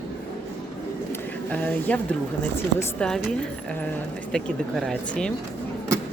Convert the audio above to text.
Я вдруге на цій виставі. Ось такі декорації.